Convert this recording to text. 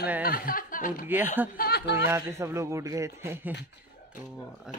मैं उठ गया तो यहाँ पे सब लोग उठ गए थे। तो।